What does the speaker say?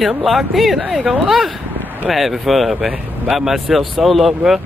I'm locked in, I ain't going to lie. I'm having fun, man. By myself solo, bro.